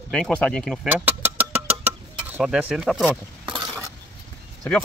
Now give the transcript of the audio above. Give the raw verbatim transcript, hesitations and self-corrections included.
Bem encostadinho aqui no ferro. Só desce ele, tá pronto. Você viu?